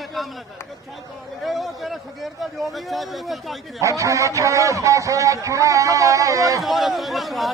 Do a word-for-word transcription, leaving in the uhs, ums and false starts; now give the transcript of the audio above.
अच्छू अच्छू इस पासे अच्छू।